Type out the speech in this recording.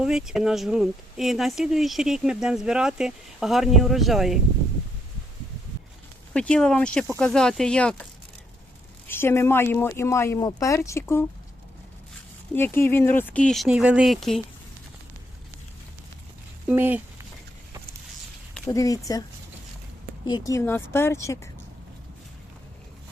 Наш ґрунт. І на слідуючий рік ми будемо збирати гарні урожаї. Хотіла вам ще показати, як ще ми маємо і маємо перчику, який він розкішний, великий. Ми, подивіться, який в нас перчик.